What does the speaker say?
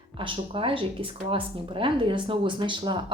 А шукаєш якісь класні бренди. Я знову знайшла.